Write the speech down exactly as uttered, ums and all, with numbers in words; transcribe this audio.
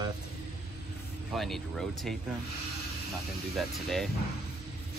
Probably need to rotate them. I'm not gonna do that today.